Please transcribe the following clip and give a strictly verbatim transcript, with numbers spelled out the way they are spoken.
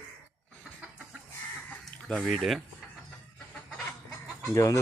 இதான் வீடு. இங்கே வந்து.